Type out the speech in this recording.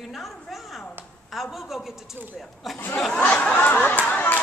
You're not around, I will go get the tulip.